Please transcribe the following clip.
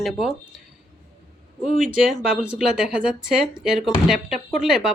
নেব। ওই যে বাবলসগুলো দেখা যাচ্ছে, এরকম ট্যাপ ট্যাপ করলে।